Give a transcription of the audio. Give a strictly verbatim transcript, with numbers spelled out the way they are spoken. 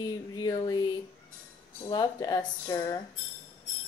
Really loved Esther.